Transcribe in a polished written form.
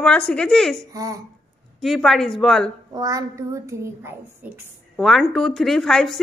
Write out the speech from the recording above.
পড়া শিখেছিস? হ্যাঁ। কি পারিস বল? 1 2 3 5 6। 1 2 3 5।